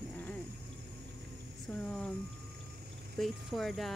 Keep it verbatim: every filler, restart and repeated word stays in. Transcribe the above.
Yan. So, wait for the